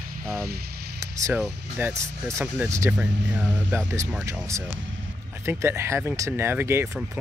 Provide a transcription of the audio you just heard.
So that's something that's different about this march also. I think that having to navigate from point